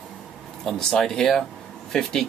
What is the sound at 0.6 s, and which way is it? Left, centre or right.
Speech, centre.